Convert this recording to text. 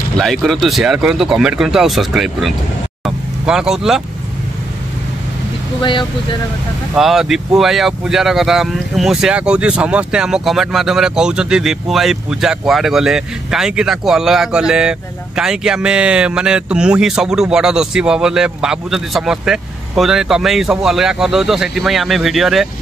Like କରନ୍ତୁ, share କରନ୍ତୁ, comment କରନ୍ତୁ ଆଉ ସବସ୍କ୍ରାଇବ୍ କରନ୍ତୁ। କ'ଣ କହୁଥିଲ? ଦୀପୁ ଭାଇ ଆଉ ପୂଜାର କଥା। ହଁ, ଦୀପୁ ଭାଇ ଆଉ ପୂଜାର କଥା। ମୁଁ ସେୟା କହୁଛି, ସମସ୍ତେ ଆମ କମେଣ୍ଟ ମାଧ୍ୟମରେ କହୁଛନ୍ତି ଦୀପୁ ଭାଇ ପୂଜା କୁଆଡ଼େ ଗଲେ, କାହିଁକି ତାକୁ ଅଲଗା କଲେ, କାହିଁକି ଆମେ ମାନେ ମୁଁ ହିଁ ସବୁଠୁ ବଡ଼ ଦୋଷୀ ବୋଲେ ଭାବୁଛନ୍ତି ସମସ୍ତେ। କହୁଛନ୍ତି ତମେ ହିଁ ସବୁ ଅଲଗା କରିଦଉଛ, ସେଥିପାଇଁ ଆମେ ଭିଡ଼ିଓରେ।